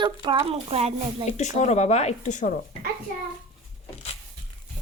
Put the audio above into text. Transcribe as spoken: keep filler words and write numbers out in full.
Pomegranate like একটু সরো বাবা, একটু সরো। আচ্ছা।